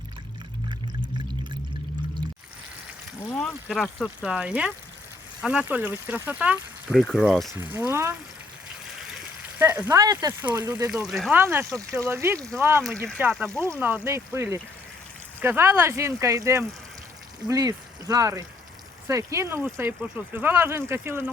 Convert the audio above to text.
О, красота, є? Анатолійович, красота? Прекрасно. О. Це, знаєте що, люди добрі? Головне, щоб чоловік з вами, дівчата, був на одній хвилі. Сказала жінка, йдемо в ліс жарить. Все, кинув усе і пішов. Сказала жінка, сіли на